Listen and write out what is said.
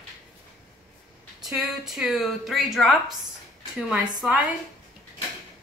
2 to 3 drops to my slide.